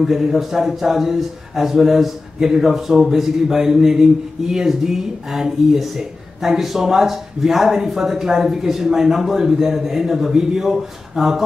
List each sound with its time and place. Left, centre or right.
0.0 s a man's voice: centre